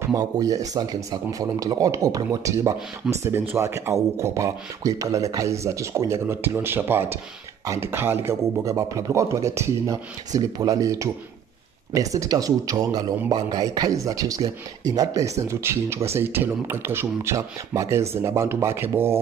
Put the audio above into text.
Phuma kuye esandleni sakhe umfana omdala, kodwa Aubrey Modiba umsebenzi wakhe awukho phaa kwiqela leKaizer Chiefs kunye ke noDillon Sheppard. Andikhali ke kubo ke baphulaphula, kodwa ke thina silibhola lethu besithi xa siwujonga lo mba ngayo iKaizer Chiefs ke ingathi beyisenza utshintsho ke seyithe lo mqeqeshi umtsha makeze nabantu bakhe bonke.